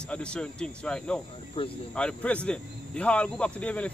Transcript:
I do certain things right now. Or the president. Or the president. They all go back to the Heavenly.